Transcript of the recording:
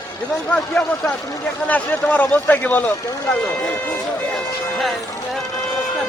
দীপঙ্কর, কি অবস্থা? তুমি কি এখানে আসলে তোমার অবস্থা কি বলো, কেমন লাগলো? হ্যাঁ।